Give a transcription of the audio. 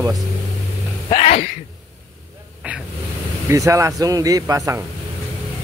Bos. Bisa langsung dipasang.